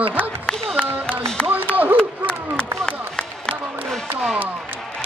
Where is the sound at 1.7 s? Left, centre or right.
Right.